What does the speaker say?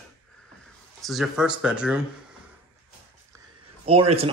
This is your first bedroom, or it's an